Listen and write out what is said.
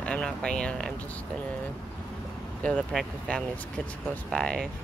I'm not going out. I'm just gonna go to the park with families, kids close by.